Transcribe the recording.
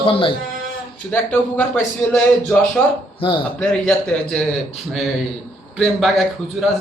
পান নাই? শুধু একটা উপকার পাইছি হলো এই যশোর। হ্যাঁ। আপনার ইয়াতে যে এই প্রেম বাগ এক হুজুর আছে।